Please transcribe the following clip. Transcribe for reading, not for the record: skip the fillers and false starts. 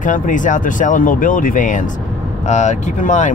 Companies out there selling mobility vans. Keep in mind,